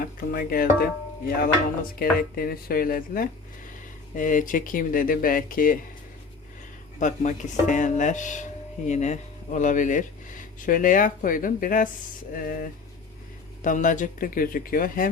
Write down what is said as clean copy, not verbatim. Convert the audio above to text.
Aklıma geldi. Yağlamamız gerektiğini söylediler. Çekeyim dedi. Belki bakmak isteyenler yine olabilir. Şöyle yağ koydum. Biraz damlacıklı gözüküyor. Hem